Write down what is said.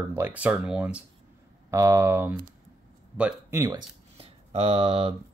Like certain ones. But anyways,